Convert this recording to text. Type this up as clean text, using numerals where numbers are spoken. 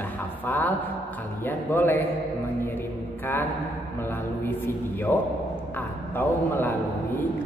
Hafal, kalian boleh mengirimkan melalui video atau melalui